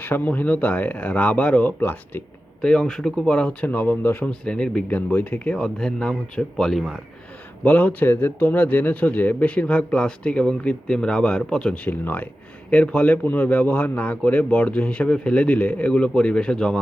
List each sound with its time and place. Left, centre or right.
0.0 s speech: left
2.6 s a man's voice: centre; by 4.3 s left
4.3 s a man's voice: centre
7.6 s a man's voice: centre
11.9 s a man's voice: left